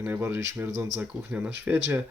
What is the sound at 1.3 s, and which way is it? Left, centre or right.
Speech, centre.